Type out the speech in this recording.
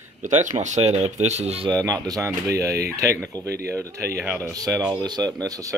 But that's my setup. This is not designed to be a technical video to tell you how to set all this up necessarily.